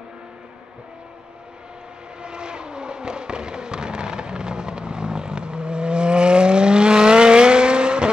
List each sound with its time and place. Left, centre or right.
2.2 s vehicle: right